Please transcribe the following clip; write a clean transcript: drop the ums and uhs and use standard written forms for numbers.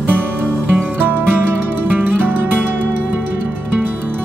(no speech)